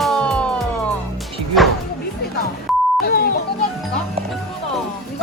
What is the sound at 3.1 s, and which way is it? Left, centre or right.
Music, left.